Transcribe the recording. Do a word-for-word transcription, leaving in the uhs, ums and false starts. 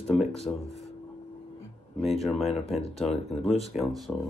A mix of major, minor pentatonic and the blues scale. So.